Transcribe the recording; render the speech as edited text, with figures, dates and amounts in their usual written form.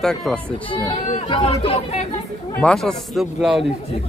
Tak klasycznie. Masaż stóp dla Oliwki.